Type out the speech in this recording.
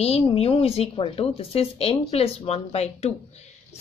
Mean mu is equal to, this is n plus 1 by 2.